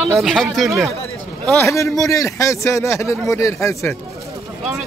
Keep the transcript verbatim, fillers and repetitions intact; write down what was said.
الحمد لله. أهلا مولاي الحسن، أهلا مولاي الحسن.